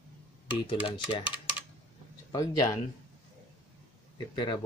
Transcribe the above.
Dito lang siya. So, pag dyan, preferable.